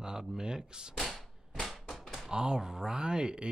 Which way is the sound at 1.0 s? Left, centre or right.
Centre.